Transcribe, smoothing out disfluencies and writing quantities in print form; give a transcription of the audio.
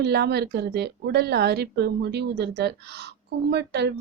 இல்லாமல் இருக்கிறது, உடலில் அரிப்பு, முடி உதிர்தல், குமட்டல்.